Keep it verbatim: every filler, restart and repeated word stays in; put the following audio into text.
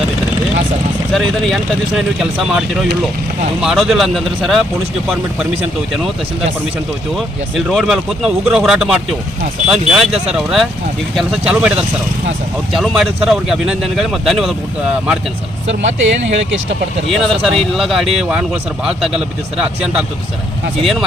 ಇದರಲ್ಲಿ. ಹಾಂ ಸರ್, ಹಾಂ ಸರ್. ಸರ್, ಇದನ್ನ ಎಂಟು ದಿವಸ ನೀವು ಕೆಲಸ ಮಾಡ್ತಿರೋ ಇಲ್ಲೋ, ನೀವು ಮಾಡೋದಿಲ್ಲ ಅಂತಂದ್ರೆ sir, police department permission ತಗೋತೇನೋ, tahsildar permission ತಗೋತೀವಿ. Yes. ಇಲ್ಲಿ ರೋಡ್ ಮೇಲೆ ಕೂತ್ ನಾವು ಉಗ್ರ ಹೋರಾಟ ಮಾಡ್ತೀವಿ ಹಾಂ ಸರ್. ತಂದು ಹೇಳಿದ್ದೆ ಸರ್. ಅವ್ರ ಈಗ ಕೆಲಸ ಚಾಲೂ ಮಾಡಿದಾರೆ ಸರ್ ಅವ್ರು. ಹಾಂ ಸರ್. ಅವ್ರು ಚಾಲೂ ಮಾಡಿದ ಸರ್, ಅವ್ರಿಗೆ ಅಭಿನಂದನೆಗಳು ಮತ್ತು ಧನ್ಯವಾದ ಕೊಡ್ತಾ- ಮಾಡ್ತೇನೆ ಸರ್. ಸರ್, ಮತ್ತೆ ಏನು ಹೇಳಕ್ಕೆ ಇಷ್ಟಪಡ್ತಾರೆ? ಏನಾದ್ರೆ ಸರ್, ಇಲ್ಲ ಗಾಡಿ ವಾಹನಗಳು ಸರ್ ಭಾಳ ತಗಲ ಬಿದ್ದಿದೆ ಸರ್, ಆಕ್ಸಿಡೆಂಟ್ ಆಗ್ತದೆ ಸರ್. ಇದೇನು.